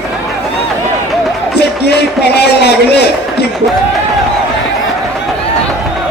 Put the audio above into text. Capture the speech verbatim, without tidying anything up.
गेर पडायला लागलं की.